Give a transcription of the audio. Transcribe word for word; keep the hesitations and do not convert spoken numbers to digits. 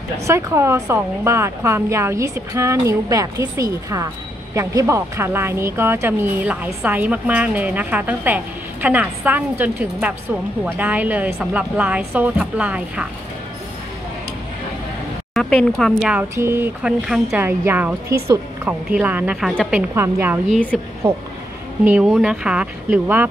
สร้อยคอสองบาทความยาวยี่สิบห้านิ้วแบบที่สี่ค่ะอย่างที่บอกค่ะลายนี้ก็จะมีหลายไซส์มากๆเลยนะคะตั้งแต่ขนาดสั้นจนถึงแบบสวมหัวได้เลยสำหรับลายโซ่ทับลายค่ะ เป็นความยาวที่ค่อนข้างจะยาวที่สุดของที่ร้านนะคะจะเป็นความยาวยี่สิบหก นิ้วนะคะหรือว่า